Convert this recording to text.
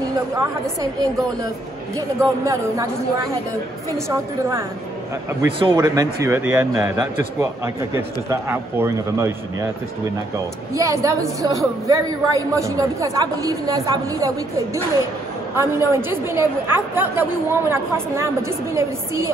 You know, we all have the same end goal of getting a gold medal, and I just knew I had to finish on through the line. We saw what it meant to you at the end there. That just what, I guess, just that outpouring of emotion, yeah, just to win that gold. Yes, that was a very raw emotion, you know, because I believed in us. I believed that we could do it. You know, and just being able, I felt that we won when I crossed the line, but just being able to see it.